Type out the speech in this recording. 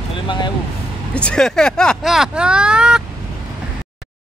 5.000.